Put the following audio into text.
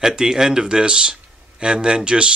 at the end of this and then just